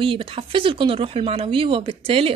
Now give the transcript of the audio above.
بتحفز لكم الروح المعنوية، وبالتالي.